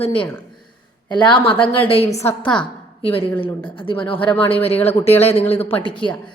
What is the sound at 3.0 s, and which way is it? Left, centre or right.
A woman's voice, left.